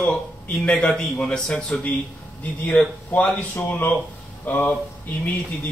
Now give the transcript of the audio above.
In negativo, nel senso di dire quali sono i miti di